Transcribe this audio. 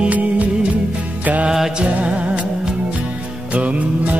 Kaja.